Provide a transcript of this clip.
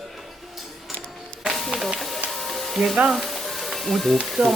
얘가 5.